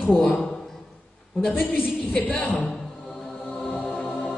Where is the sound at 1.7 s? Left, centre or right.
Left.